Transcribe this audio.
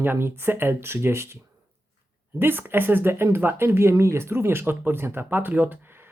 CL30. Dysk SSD M2 NVMe jest również od producenta Patriot.